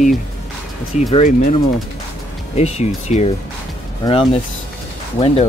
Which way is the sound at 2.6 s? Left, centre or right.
Left.